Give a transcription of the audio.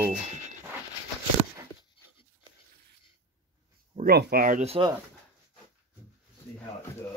We're going to fire this up. See how it does.